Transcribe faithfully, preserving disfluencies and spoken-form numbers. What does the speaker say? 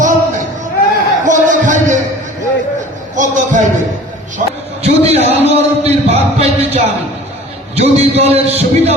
নাই। কত খাইবে, কত খাইবে? যদি হালুয়া রুটির ভাগ পাইতে চান, যদি দলের সুবিধা।